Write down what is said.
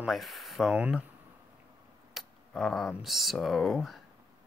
My phone. So.